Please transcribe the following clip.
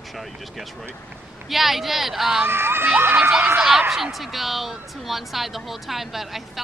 Shot, you just guessed right? Yeah, I did. There's always the option to go to one side the whole time, but I felt